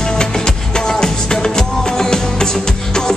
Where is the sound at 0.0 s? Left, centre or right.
Centre.